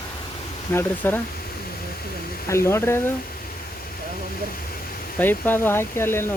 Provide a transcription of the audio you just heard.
ನೋಡ್ರಿ ಸರ, ಅಲ್ಲಿ ನೋಡ್ರಿ, ಅದು ಪೈಪ್ ಅದು ಹಾಕಿ ಅಲ್ಲೇನು.